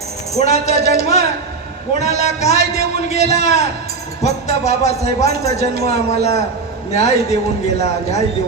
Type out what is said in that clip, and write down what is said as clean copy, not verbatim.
कोणाचा जन्म कोणाला काय देऊन गेला? फक्त बाबासाहेबांचा जन्म आम्हाला न्याय देऊन गेला, न्याय देऊन.